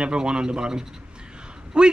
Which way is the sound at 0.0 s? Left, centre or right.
Right.